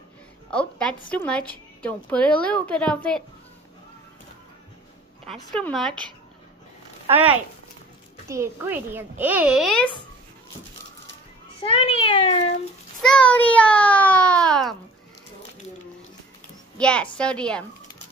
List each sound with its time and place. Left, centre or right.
0.5 s a woman's voice: centre
5.2 s a woman's voice: centre
11.6 s a child's voice: centre
13.0 s a woman's voice: centre
16.7 s a woman's voice: centre